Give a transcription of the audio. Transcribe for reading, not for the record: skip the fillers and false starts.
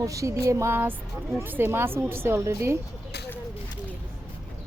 বড়শি দিয়ে মাছ উঠছে, মাছ উঠছে অলরেডি।